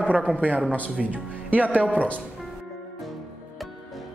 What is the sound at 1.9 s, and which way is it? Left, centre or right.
Speech, left.